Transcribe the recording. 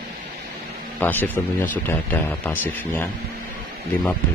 Pasif tentunya sudah ada pasifnya 15.